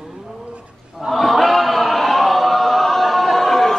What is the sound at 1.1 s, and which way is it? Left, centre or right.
Chant, centre.